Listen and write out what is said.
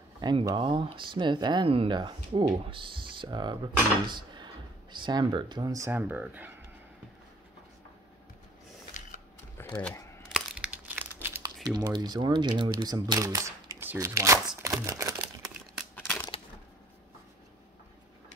Engvall, Smith, and rookies, Sandberg, Dylan Samberg. Okay, a few more of these orange, and then we'll do some blues, Series 1s.